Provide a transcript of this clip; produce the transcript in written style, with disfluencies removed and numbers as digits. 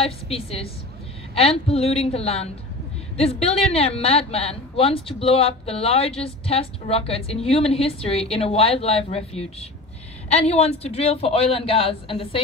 Species and polluting the land. This billionaire madman wants to blow up the largest test rockets in human history in a wildlife refuge. And he wants to drill for oil and gas and the same.